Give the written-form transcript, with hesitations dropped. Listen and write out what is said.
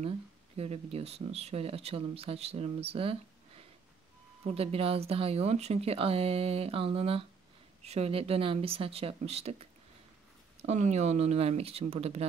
Görebiliyorsunuz. Şöyle açalım saçlarımızı. Burada biraz daha yoğun çünkü alnına şöyle dönen bir saç yapmıştık. Onun yoğunluğunu vermek için burada biraz.